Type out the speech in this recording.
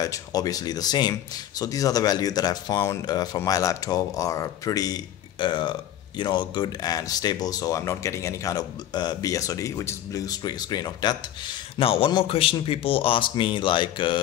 Obviously the same. So these are the value that I found for my laptop are pretty you know, good and stable, so I'm not getting any kind of BSOD, which is blue screen of death. Now, one more question people ask me, like,